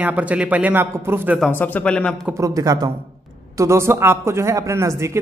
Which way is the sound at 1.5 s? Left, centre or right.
Left.